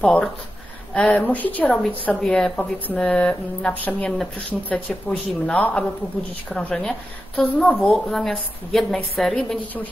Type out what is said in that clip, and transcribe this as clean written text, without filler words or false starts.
Sport, musicie robić sobie, powiedzmy, naprzemienne prysznice ciepło-zimno, aby pobudzić krążenie, to znowu zamiast jednej serii będziecie musieli